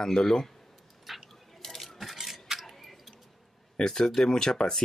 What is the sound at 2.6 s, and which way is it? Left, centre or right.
Tick-tock, centre.